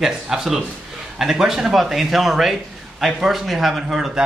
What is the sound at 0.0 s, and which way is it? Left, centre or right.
A man's voice, centre.